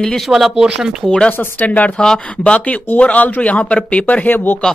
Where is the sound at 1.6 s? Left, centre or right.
Left.